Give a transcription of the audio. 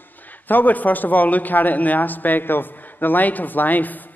I thought we'd first of all look at it in the aspect of the light of life.